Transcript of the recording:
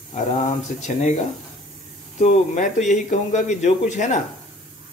आराम से छनेगा। तो मैं तो यही कहूँगा कि जो कुछ है ना।